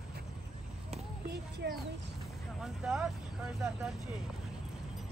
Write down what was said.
That one's Dutch, or is that Dutchy?